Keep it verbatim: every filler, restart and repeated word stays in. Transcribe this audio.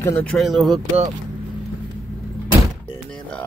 The trailer hooked up, and then uh,